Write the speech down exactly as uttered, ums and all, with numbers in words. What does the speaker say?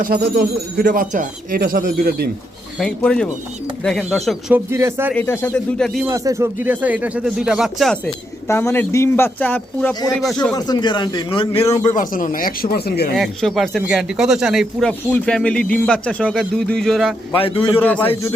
সাথে তো দুটো বাচ্চা, এটার সাথে দুটো ডিম। ভাই পড়ে যাবো। দেখেন দর্শক, সবজি রেসার, এটার সাথে দুইটা ডিম আছে, সবজি রেসার, এটার সাথে দুইটা বাচ্চা আছে, তার মানে ডিম বাচ্চা পুরা পরিবার। একশো পার্সেন্ট গ্যারান্টি, নিরানব্বই পার্সেন্ট না, একশো পার্সেন্ট গ্যারান্টি। একশো পার্সেন্ট গ্যারান্টি। কত চান এই পুরা ফুল ফ্যামিলি ডিম বাচ্চা সহকারে দুই দুই জোড়া? ভাই দুই জোড়া ভাই যদি।